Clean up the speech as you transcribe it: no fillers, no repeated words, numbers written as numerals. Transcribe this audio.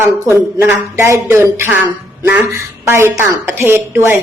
บางคนนะคะได้เดินทางนะไปต่างประเทศด้วย